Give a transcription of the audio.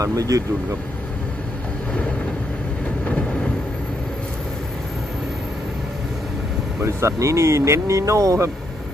ไม่ยืดหยุ่นครับ บริษัทนี้นี่เน้นนีโน่ครับ